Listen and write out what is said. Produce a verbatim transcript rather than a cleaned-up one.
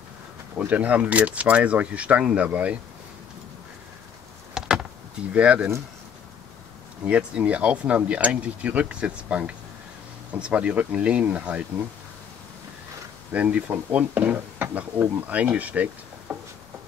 Und dann haben wir zwei solche Stangen dabei. Die werden jetzt in die Aufnahmen, die eigentlich die Rücksitzbank, und zwar die Rückenlehnen halten, werden die von unten nach oben eingesteckt.